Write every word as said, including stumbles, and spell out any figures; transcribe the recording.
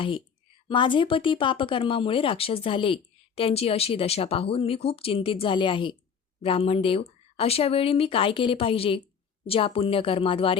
आहे. माझे पती पापकर्मामुळे राक्षस झाले. त्यांची अशी दशा पाहून मी खूप चिंतित झाले आहे. ब्राह्मणदेव, अशा वेळी मी काय केले पाहिजे? ज्या पुण्यकर्माद्वारे.